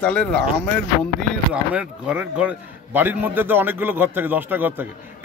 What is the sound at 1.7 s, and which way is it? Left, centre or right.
A man's voice, centre.